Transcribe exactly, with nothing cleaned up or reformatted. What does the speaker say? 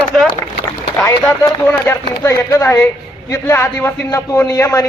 कसं? कायदा तर दोन हजार तीनचा एकच आहे. तिथल्या आदिवासींना तो नियम आणि.